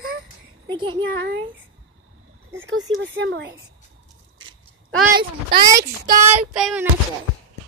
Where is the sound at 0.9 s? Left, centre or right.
Right.